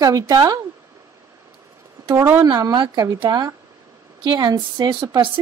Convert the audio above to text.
कविता तोड़ो नामक कविता के अंश से सुप्रसिद्ध।